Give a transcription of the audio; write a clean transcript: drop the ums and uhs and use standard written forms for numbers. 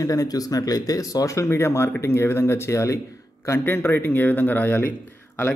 ఏంటనేది చూసినట్లయితే social media marketing ఏ విధంగా చేయాలి, కంటెంట్ రైటింగ్ ఏ విధంగా రాయాలి, అలాగే.